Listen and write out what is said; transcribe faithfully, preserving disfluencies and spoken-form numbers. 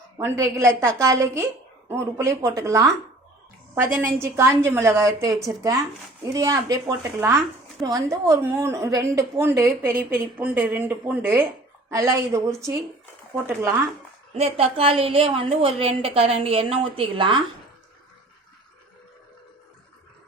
ஒன்றரை கிலோ தக்காளிக்கு நூறு புளி போட்டுக்கலாம். பதினஞ்சு காஞ்ச மிளகாய் எடுத்து வச்சுருக்கேன், இதையும் அப்படியே போட்டுக்கலாம். இது வந்து ஒரு மூணு ரெண்டு பூண்டு, பெரிய பெரிய பூண்டு ரெண்டு பூண்டு நல்லா இதை உரித்து போட்டுக்கலாம். இந்த தக்காளியிலே வந்து ஒரு ரெண்டு கரண்டி எண்ணெய் ஊற்றிக்கலாம்.